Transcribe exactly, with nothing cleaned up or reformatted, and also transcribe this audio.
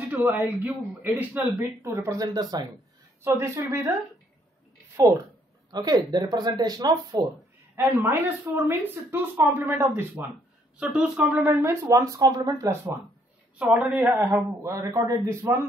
Positive, I will give additional bit to represent the sign. So this will be the four. Okay, the representation of four. And minus four means two's complement of this one. So two's complement means one's complement plus one. So already I have recorded this one.